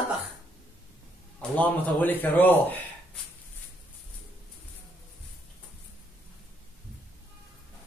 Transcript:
المطبخ. اللهم طولك يا روح.